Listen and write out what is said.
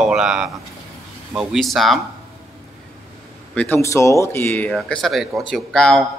Là màu ghi xám. Về thông số thì két sắt này có chiều cao.